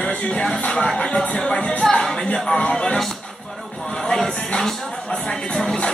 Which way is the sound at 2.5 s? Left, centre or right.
Left.